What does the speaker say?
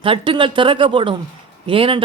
தட்டுங்கள் திறக்கப்படும். ஏனென்றால்.